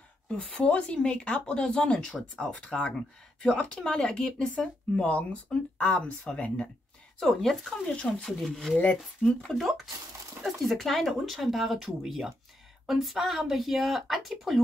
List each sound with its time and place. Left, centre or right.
0.4 s speech: centre
7.2 s speech: centre
7.8 s speech: left
8.2 s speech: centre